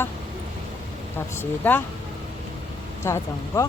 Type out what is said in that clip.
갑시다. 자전거.